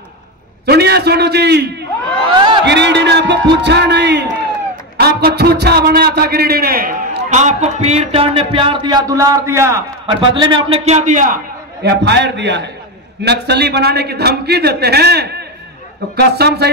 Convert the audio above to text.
सुनिए सोनू जी, गिरिडीह ने आपको पूछा नहीं, आपको छूछा बनाया था गिरिडीह ने, आपको पीरटांड ने प्यार दिया, दुलार दिया, और बदले में आपने क्या दिया? FIR दिया है। नक्सली बनाने की धमकी देते हैं तो कसम से।